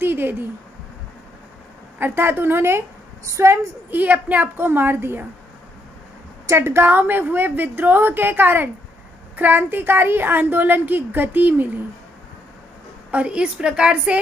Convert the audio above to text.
दे दी, अर्थात उन्होंने स्वयं ही अपने आप को मार दिया। चटगांव में हुए विद्रोह के कारण क्रांतिकारी आंदोलन की गति मिली और इस प्रकार से।